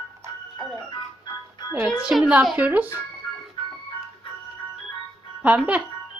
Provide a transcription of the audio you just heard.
Evet. Evet, şimdi ne yapıyoruz? Pembe.